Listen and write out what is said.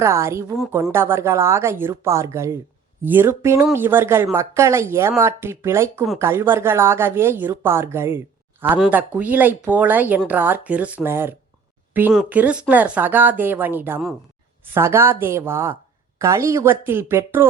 அறிவும் கொண்டவர்களாக இருப்பார்கள். இருப்பினும் இவர்கள் மக்களை ஏமாற்றி பிழைக்கும் கள்வர்களாகவே இருப்பார்கள். அந்த குயிலைப் போல என்றார் கிருஷ்ணர். பின் கிருஷ்ணர் சகாதேவனிடம், சகாதேவா, கலியுகத்தில் பெற்றோர்.